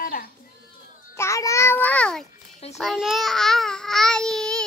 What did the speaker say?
તારા હોય. અને આ.